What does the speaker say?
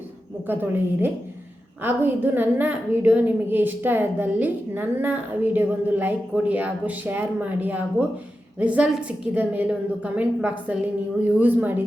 ಮುಖ ತೊಳೆಯಿರಿ. ಹಾಗೂ ಇದು ನನ್ನ ವಿಡಿಯೋ ನಿಮಗೆ ಇಷ್ಟ ಆದಲ್ಲಿ ನನ್ನ ವಿಡಿಯೋಗೊಂದು ಲೈಕ್ ಕೊಡಿ ಹಾಗೂ ಶೇರ್ ಮಾಡಿ. ಹಾಗೂ ರಿಸಲ್ಟ್ ಸಿಕ್ಕಿದ ಮೇಲೆ ಒಂದು ಕಮೆಂಟ್ ಬಾಕ್ಸಲ್ಲಿ ನೀವು ಯೂಸ್ ಮಾಡಿ.